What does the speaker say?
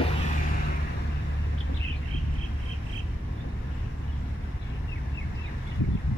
(no speech)